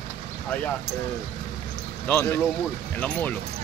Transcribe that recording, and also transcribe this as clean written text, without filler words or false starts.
Allá, ¿Dónde? En Los Mulos. En Los Mulos.